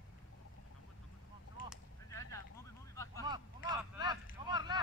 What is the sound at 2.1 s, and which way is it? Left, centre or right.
Vehicle, centre.